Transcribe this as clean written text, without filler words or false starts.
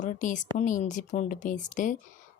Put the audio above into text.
1 teaspoon இஞ்சி பூண்டு paste.